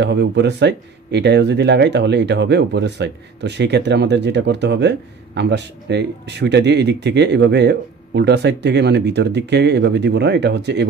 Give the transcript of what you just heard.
হবে উপরের সাইড, এটাও যদি লাগাই তাহলে এটা হবে উপরের সাইড। তো সেই ক্ষেত্রে আমাদের যেটা করতে হবে, আমরা এই সুইটা দিয়ে এদিক থেকে এভাবে উল্টা সাইড থেকে মানে ভিতরের দিক থেকে এভাবে দিব না, এটা হচ্ছে।